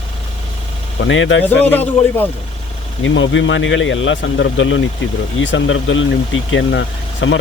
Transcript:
ಕೊನೆಯದಾಗಿ ಸರ್, ಅದು ಉಳಿಬಾರ್ದು. ನಿಮ್ಮ ಅಭಿಮಾನಿಗಳು ಎಲ್ಲ ಸಂದರ್ಭದಲ್ಲೂ ನಿಂತಿದ್ರು. ಈ ಸಂದರ್ಭದಲ್ಲೂ ನಿಮ್ಮ ಟೀಕೆಯನ್ನು.